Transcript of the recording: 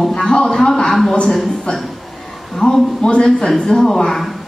然后他会把它磨成粉，然后磨成粉之后啊。